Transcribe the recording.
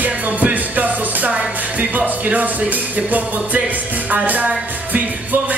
Gjennom buskas og stein. Vi vasker oss ikke på, for teksten er rein. Vi får med.